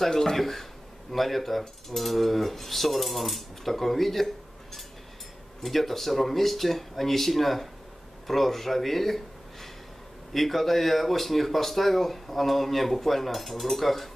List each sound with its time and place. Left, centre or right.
0.0 s speech: centre
5.6 s speech: centre